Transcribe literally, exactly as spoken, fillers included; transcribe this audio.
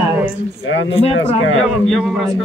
Да, ну не рассказывай. Я вам, я вам.